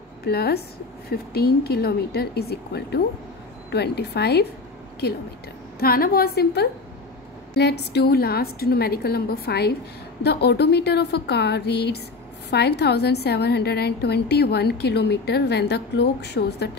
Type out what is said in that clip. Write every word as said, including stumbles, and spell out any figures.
Plus fifteen kilometer is equal to twenty five kilometer. था ना बहुत simple. Let's do last numerical number five. The odometer of a car reads five thousand seven hundred twenty-one kilometer when the clock shows the